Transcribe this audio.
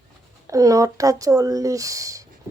9:40।